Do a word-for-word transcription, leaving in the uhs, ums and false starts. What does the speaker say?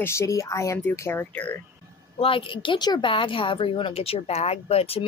A shitty I M V character. Like, get your bag however you want to get your bag, but to me,